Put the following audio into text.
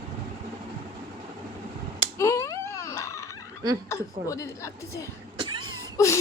চুপ করো। ও দিদি, লাগতেছে।